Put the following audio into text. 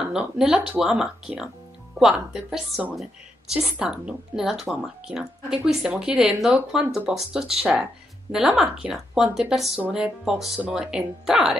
Nella tua macchina? Quante persone ci stanno nella tua macchina? Anche qui stiamo chiedendo quanto posto c'è nella macchina, quante persone possono entrare.